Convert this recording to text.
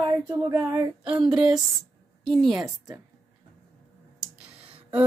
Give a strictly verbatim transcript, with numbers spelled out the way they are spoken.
Quarto lugar, Andrés Iniesta.